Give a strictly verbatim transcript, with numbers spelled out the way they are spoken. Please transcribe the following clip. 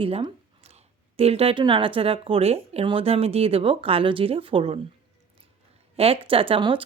দিলাম। তেলটা একটু নাড়াচাড়া করে এর মধ্যে আমি দিয়ে দেবো কালো জিরে ফোড়ন, এক চা চামচ।